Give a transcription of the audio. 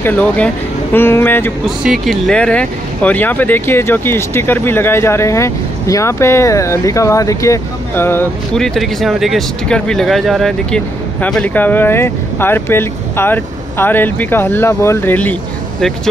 के लोग हैं उनमें जो खुशी की लहर है। और यहाँ पे देखिए जो कि स्टिकर भी लगाए जा रहे हैं। यहाँ पे लिखा हुआ देखिए पूरी तरीके से यहाँ पे देखिए स्टिकर भी लगाया जा रहा है। देखिए यहाँ पे लिखा हुआ है RLP का हल्ला बोल रैली।